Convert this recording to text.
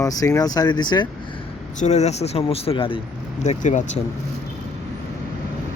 Signal ছাড়িয়ে দিছে, চলে যাচ্ছে সমস্ত গাড়ি, দেখতে পাচ্ছেন।